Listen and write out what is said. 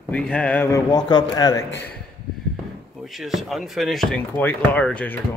We have a walk-up attic, which is unfinished and quite large as you're going.